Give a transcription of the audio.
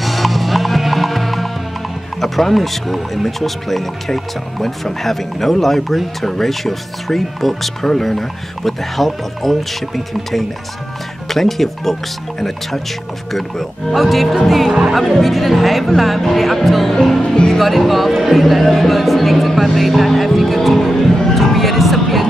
A primary school in Mitchells Plain in Cape Town went from having no library to a ratio of 3 books per learner with the help of old shipping containers, plenty of books and a touch of goodwill. Oh, definitely. I mean, we didn't have a library up till we got involved with Breadline. We were selected by Breadline Africa to be a recipient.